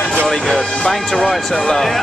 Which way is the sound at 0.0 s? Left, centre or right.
Left.